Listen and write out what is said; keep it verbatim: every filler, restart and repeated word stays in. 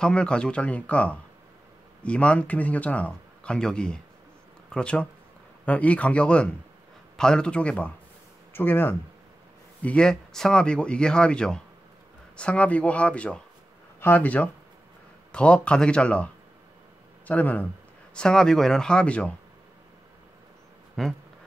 삼을 가지고 잘리니까 이만큼이 생겼잖아. 간격이. 그렇죠? 그럼 이 간격은 반으로 또 쪼개봐. 쪼개면 이게 상압이고 이게 하압이죠. 상압이고 하압이죠. 하압이죠. 더 가늘게 잘라. 자르면은 상압이고 얘는 하압이죠. 응?